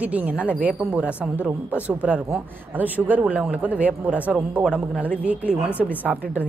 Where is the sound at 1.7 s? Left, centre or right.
Right.